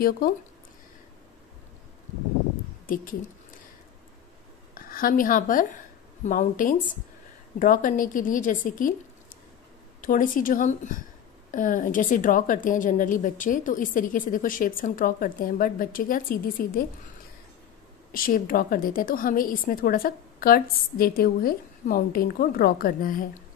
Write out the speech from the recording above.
को देखिए, हम यहाँ पर माउंटेन्स ड्रॉ करने के लिए जैसे कि थोड़ी सी जो हम जैसे ड्रॉ करते हैं जनरली बच्चे, तो इस तरीके से देखो शेप्स हम ड्रॉ करते हैं, बट बच्चे क्या सीधे सीधे शेप ड्रॉ कर देते हैं। तो हमें इसमें थोड़ा सा कट्स देते हुए माउंटेन को ड्रॉ करना है।